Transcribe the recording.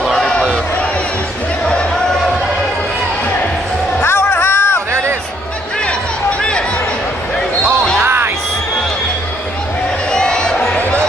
Already blue. Power half! Oh, there it is. Oh, nice.